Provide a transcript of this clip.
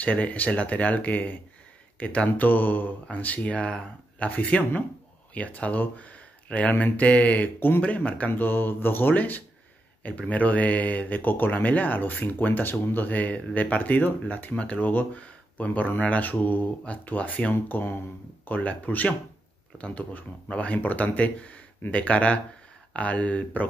Ser ese lateral que tanto ansía la afición, ¿no? Y ha estado realmente cumbre, marcando dos goles. El primero de Coco Lamela a los 50 segundos de partido. Lástima que luego pues emborronara su actuación con la expulsión. Por lo tanto, pues una baja importante de cara al próximo.